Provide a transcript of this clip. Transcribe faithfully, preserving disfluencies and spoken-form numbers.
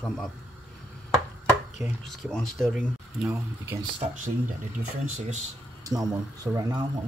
Clump up. Okay, just keep on stirring. Now you can start seeing that the difference is normal. So right now what